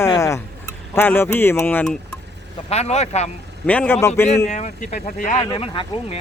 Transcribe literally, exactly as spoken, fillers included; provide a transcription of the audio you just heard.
อ ท่าเรือพี่มองเงิน สะพานร้อยคำ แม่นก็บอกเป็น ที่ไปพัทยาเนี่ยมันหักลงเนี่ย